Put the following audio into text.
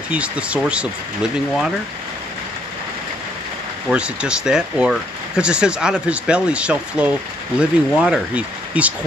He's the source of living water? Or is it just that? Or because it says, out of his belly shall flow living water. He's